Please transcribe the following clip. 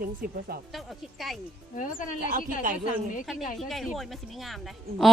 ถึง10กระสอบ ต้องเอาขี้ไก่ เออก็นั่นแหละ เอาขี้ไก่ด้วย สั่งเลย ถ้ามีขี้ไก่ห้อยมันสิไม่งามนะ อ๋อ